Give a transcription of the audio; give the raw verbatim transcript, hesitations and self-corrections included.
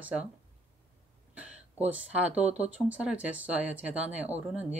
곧 사도 도총사를 제수하여 제단에 오르는.